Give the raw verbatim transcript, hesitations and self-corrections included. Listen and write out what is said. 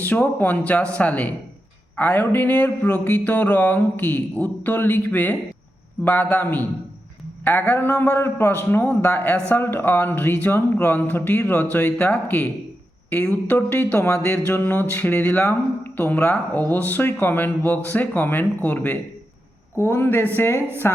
উনিশশো পঞ্চাশ সালে। আয়োডিনের প্রকৃত রং কি? উত্তর লিখবে বাদামি। এগারো নম্বরের প্রশ্ন, the assault on reason গ্রন্থটির রচয়িতা কে? এই উত্তরটি তোমাদের জন্য ছেড়ে দিলাম, তোমরা অবশ্যই কমেন্ট বক্সে কমেন্ট করবে। কোন দেশে?